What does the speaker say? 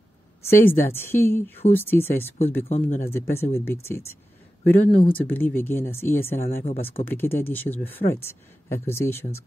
Says that he whose teeth are exposed becomes known as the person with big teeth. We don't know who to believe again as ESN and IPOB has complicated issues with threats, accusations.